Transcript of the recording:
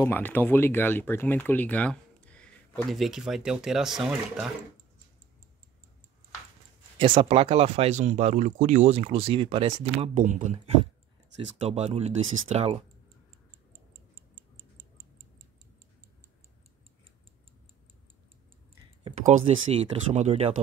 Tomada. Então eu vou ligar ali. A partir do momento que eu ligar, podem ver que vai ter alteração ali, tá? Essa placa ela faz um barulho curioso, inclusive parece de uma bomba, né? Você escutar o barulho desse estralo. É por causa desse transformador de alta